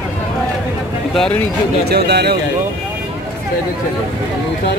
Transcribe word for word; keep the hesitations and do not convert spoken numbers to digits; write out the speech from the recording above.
उतारो नीचे, नीचे उतारे उसको, पैदल चले। उतारो।